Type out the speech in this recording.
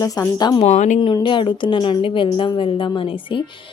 సంత మార్నింగ్ నుండి అడుగుతున్నానండి వెళ్దాం వెళ్దాం అనేసి.